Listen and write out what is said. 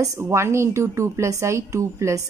1 into 2 plus I 2 plus.